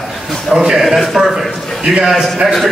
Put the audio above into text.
Okay, that's perfect. You guys, extra.